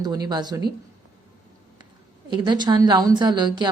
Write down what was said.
दोन्ही बाजूनी. एकदा छान लावून झालं की.